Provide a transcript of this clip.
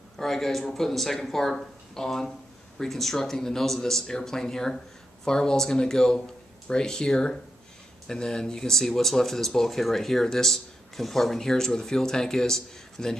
Alright guys, we're putting the second part on, reconstructing the nose of this airplane here. Firewall's going to go right here, and then you can see what's left of this bulkhead right here. This compartment here is where the fuel tank is, and then